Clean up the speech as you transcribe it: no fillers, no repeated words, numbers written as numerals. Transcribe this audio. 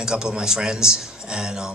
A couple of my friends, and